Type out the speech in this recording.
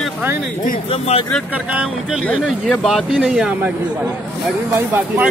था ही नहीं, जब माइग्रेट करके आए उनके लिए। नहीं, ये बात ही नहीं है, माइग्रेट वाली बात ही नहीं।